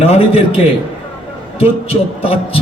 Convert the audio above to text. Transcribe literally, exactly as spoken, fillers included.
নারীদেরকে তুচ্ছ তাচ্ছিল্য।